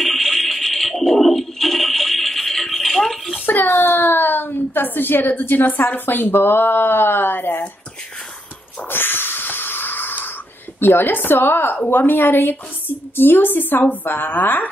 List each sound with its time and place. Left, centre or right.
0.0 s a sound: centre
3.4 s a woman's voice: left
8.8 s wheeze: left
10.8 s a woman's voice: left